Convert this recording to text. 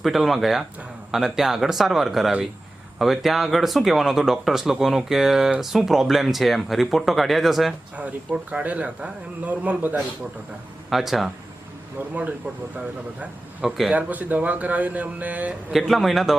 હોસ્પિટલમાં ગયા અને ત્યાં આગળ સારવાર કરાવી. હવે ત્યાં આગળ શું કહેવાનું હતું ડૉક્ટર્સ લોકોનું કે શું પ્રોબ્લેમ છે એમ? રિપોર્ટ તો કાઢ્યા જ હશે? હા, રિપોર્ટ કાઢેલા હતા. એમ નોર્મલ બધા રિપોર્ટ હતા. નોર્મલ રિપોર્ટ બતાવેલા બધા. ત્યાર પછી દવા કરાવીને અમને કેટલા મહિના દવા?